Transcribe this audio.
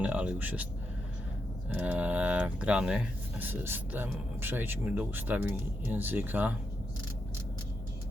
Ale już jest wgrany system. Przejdźmy do ustawień języka.